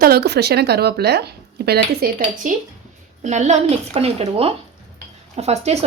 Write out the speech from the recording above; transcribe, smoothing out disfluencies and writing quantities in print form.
அளவுக்கு ஃப்ரெஷ்ஷான கருவேப்பிலை இப்போ எல்லாத்தையும் சேர்த்தாச்சு. நல்லா வந்து மிக்ஸ் பண்ணி விட்டுடுவோம். நான் ஃபஸ்ட்டே.